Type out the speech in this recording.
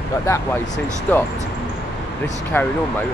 Like that way, see, stopped. This is carrying on, mate.